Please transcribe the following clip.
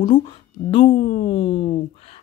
دو.